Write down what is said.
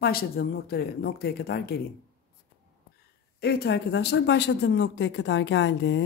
Başladığım noktaya kadar geleyim. Evet arkadaşlar, başladığım noktaya kadar geldim.